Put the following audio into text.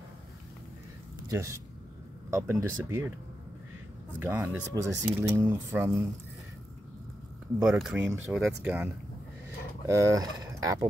Just up and disappeared. It's gone. This was a seedling from buttercream, so that's gone. Apple.